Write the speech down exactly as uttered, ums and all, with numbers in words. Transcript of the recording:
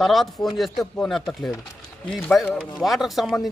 తర్వాత ఫోన్ చేస్తే ఫోన్ ఎత్తట్లేదు. ఈ బై వాటర్కి సంబంధించి.